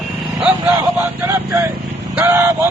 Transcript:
আমরা আহ্বান জানাচ্ছি, তারা।